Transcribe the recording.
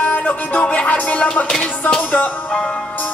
لو كنتو بحربي لا ما كاينش صودا.